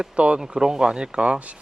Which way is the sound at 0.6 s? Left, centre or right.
Right.